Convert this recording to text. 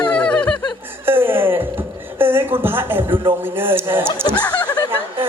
เฮ้ย เฮ้ยคุณพระแอบดูนมมิเนอร์นะ ไม่ได้